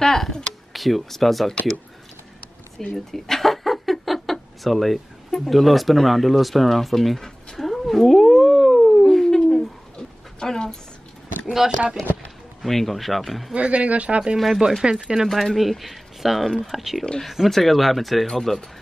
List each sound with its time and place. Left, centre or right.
0.0 s speech: centre
2.9 s a sound: centre
11.5 s speech: centre
12.6 s speech: centre
13.5 s speech: right
14.3 s speech: centre
14.8 s speech: centre
15.2 s speech: centre
17.0 s speech: centre